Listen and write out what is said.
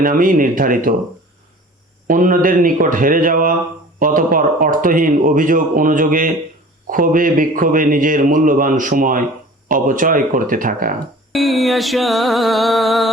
পরিণামই নির্ধারিত। অন্যদের নিকট হেরে যাওয়া, অতঃপর অর্থহীন অভিযোগ অনুযোগে ক্ষোভে বিক্ষোভে নিজের মূল্যবান সময় অপচয় করতে থাকা। يشاء।